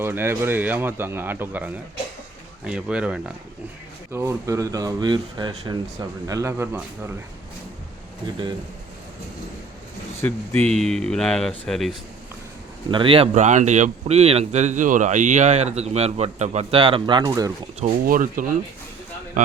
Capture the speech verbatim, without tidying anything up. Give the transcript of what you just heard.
நிறைய பேர் ஏமாற்றுவாங்க ஆட்டோக்காரங்க. அங்கே போயிட வேண்டாம். ஏதோ ஒரு பேர் வச்சுட்டாங்க, வீர் ஃபேஷன்ஸ் அப்படின்னு. நல்லா பேர் தான். இங்கிட்டு சித்தி விநாயகர் சாரீஸ், நிறையா பிராண்டு. எப்படியும் எனக்கு தெரிஞ்சு ஒரு ஐயாயிரத்துக்கு மேற்பட்ட பத்தாயிரம் பிராண்டு கூட இருக்கும். ஸோ ஒவ்வொருத்தரும்.